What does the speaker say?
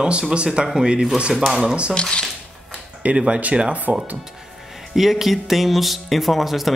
Então, se você tá com ele e você balança, ele vai tirar a foto. E aqui temos informações também.